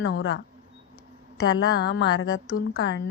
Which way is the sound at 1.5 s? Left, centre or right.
Left.